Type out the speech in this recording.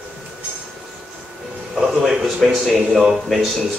I love the way Bruce Springsteen, you know, mentions.